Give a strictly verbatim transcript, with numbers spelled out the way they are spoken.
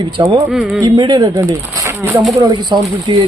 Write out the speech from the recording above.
ఇచ్చాము. ఈ medium rate అండి. ఇది అమ్ముకునే వాళ్ళకి సెవెన్ ఫిఫ్టీ.